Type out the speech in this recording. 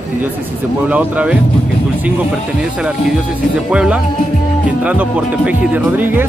Arquidiócesis de Puebla otra vez, porque Tulcingo pertenece a la Arquidiócesis de Puebla, entrando por Tepexi de Rodríguez.